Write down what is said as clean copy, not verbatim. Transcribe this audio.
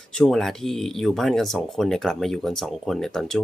ช่วงเวลาที่อยู่บ้านกัน2คนเนี่ยกลับมาอยู่กัน2คนเนี่ยตอนช่วง